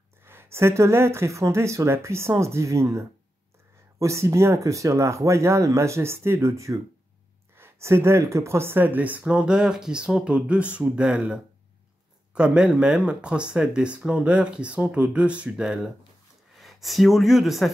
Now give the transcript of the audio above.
Cette lettre est fondée sur la puissance divine, aussi bien que sur la royale majesté de Dieu. C'est d'elle que procèdent les splendeurs qui sont au-dessous d'elle, comme elle-même procède des splendeurs qui sont au-dessus d'elle. Si au lieu de sa